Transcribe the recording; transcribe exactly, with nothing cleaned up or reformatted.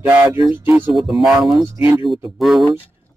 Dodgers, Diesel with the Marlins, Andrew with the Brewers,